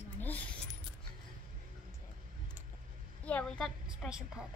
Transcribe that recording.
Money. Yeah, we got special purple.